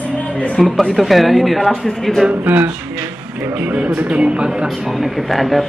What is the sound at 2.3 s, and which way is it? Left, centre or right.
Speech, right.